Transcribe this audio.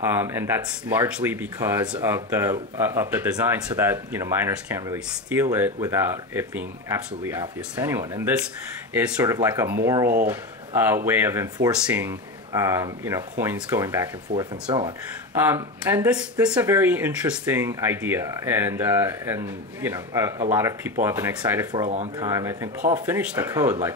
And that's largely because of the design, so that miners can't really steal it without it being absolutely obvious to anyone. And this is sort of like a moral way of enforcing coins going back and forth and so on. And this is a very interesting idea, and a lot of people have been excited for a long time. I think Paul finished the code like